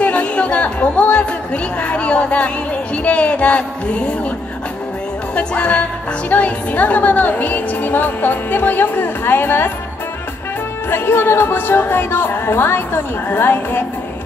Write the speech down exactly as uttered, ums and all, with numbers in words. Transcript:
の人が思わず振り返るような綺麗なグリーン。こちらは白い砂浜のビーチにもとってもよく映えます。先ほどのご紹介のホワイトに加えて。